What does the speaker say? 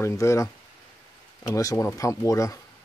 Inverter, unless I want to pump water.